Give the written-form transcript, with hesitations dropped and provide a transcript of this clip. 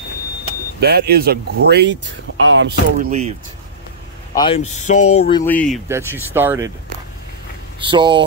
That is a great, oh, I'm so relieved. I am so relieved that she started. So.